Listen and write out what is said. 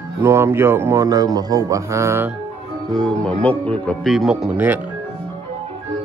នាំយកមកនៅម្ហូបអាហារគឺមួយមុខឬក៏ពីរមុខម្នាក់។